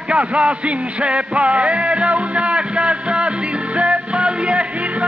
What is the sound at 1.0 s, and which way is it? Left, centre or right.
Music, right.